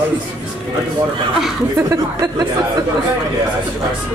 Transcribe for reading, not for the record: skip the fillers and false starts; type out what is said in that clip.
Underwater. Yeah.